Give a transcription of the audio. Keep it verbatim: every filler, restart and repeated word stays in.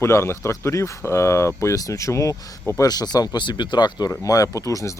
Популярних тракторів. Е, Поясню чому. По-перше, сам по собі трактор має потужність.